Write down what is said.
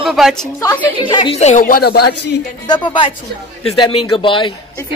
Побачення. Did you say what abachi? До побачення. Does that mean goodbye?